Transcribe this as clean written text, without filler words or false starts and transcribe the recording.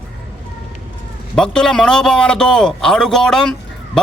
భక్తుల మనోభావాలతో ఆడుకోవడం.